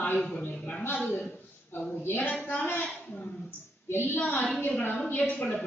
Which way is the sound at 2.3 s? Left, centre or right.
Left.